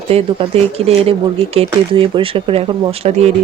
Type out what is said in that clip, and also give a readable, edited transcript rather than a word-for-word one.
দোকান থেকে কিনে এনে মুরগি কেটে ধুয়ে পরিষ্কার করে এখন মশলা দিয়ে।